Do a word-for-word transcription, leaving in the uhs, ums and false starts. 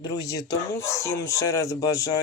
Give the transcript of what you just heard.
Друзі, тому всім ще раз бажаю.